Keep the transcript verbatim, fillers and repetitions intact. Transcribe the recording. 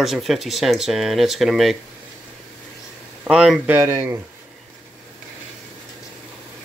And fifty cents, and it's gonna make, I'm betting,